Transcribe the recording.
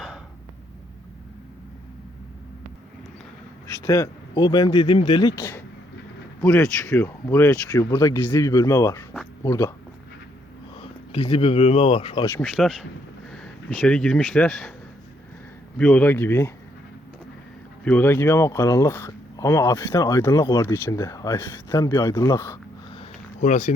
İşte o ben dediğim delik buraya çıkıyor. Buraya çıkıyor. Burada gizli bir bölme var. Burada. Gizli bir bölme var. Açmışlar. İçeri girmişler. Bir oda gibi. Bir oda gibi ama karanlık. Ama hafiften aydınlık vardı içinde. Hafiften bir aydınlık. Orası.